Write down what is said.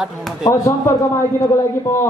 सम्पर्कमा आइदिनको लागि म।